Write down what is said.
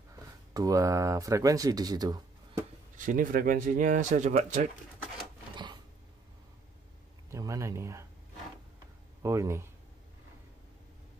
Dua frekuensi di situ. Sini frekuensinya saya coba cek. Yang mana ini ya? Oh, ini.